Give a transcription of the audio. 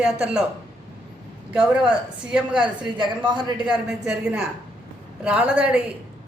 యాత్రలో గౌరవ సీఎం గారు శ్రీ జగన్మోహన్ రెడ్డి గారి మీద జరిగిన రాళ్లదాడి.